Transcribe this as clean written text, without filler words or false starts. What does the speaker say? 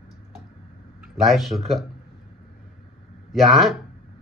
来10克，盐。